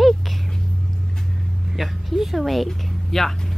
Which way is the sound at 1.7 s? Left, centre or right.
Centre.